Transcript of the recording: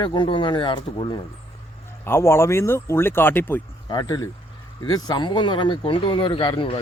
കൊണ്ടുവന്നാണ് ഈ അറുത്ത് കൊല്ലുന്നത്. ആ വളവിന്ന് ഉള്ളി കാട്ടിപ്പോയി. കാട്ടിൽ. ഇത് സംഭവം എന്ന് പറയുമ്പോൾ കൊണ്ടുവന്നവർക്ക് അറിഞ്ഞൂടാ.